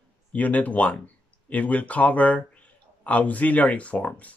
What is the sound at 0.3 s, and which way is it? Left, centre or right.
Speech, left.